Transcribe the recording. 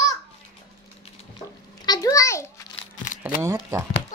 Aduhay. Kadinihat ka.